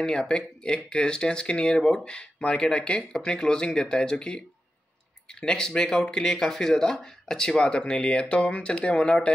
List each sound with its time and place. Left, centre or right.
0.0 s speech: centre